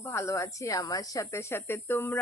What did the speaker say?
ভালো আছি, আমার সাথে সাথে তোমরা।